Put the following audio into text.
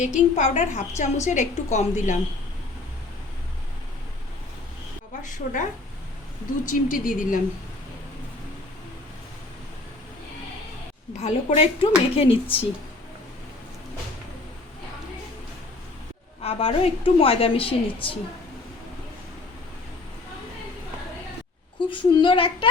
Baking powder half চামচের একটু কম দিলাম। আবার সোডা 2 চিমটি দিয়ে দিলাম। ভালো করে একটু মেখে নিচ্ছি। আবারও একটু ময়দা মিশিয়ে নিচ্ছি। খুব সুন্দর একটা